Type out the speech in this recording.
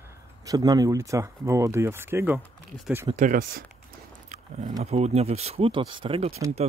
Przed nami ulica Wołodyjowskiego. Jesteśmy teraz na południowy wschód od starego cmentarza.